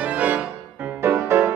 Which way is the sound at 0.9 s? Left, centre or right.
Right.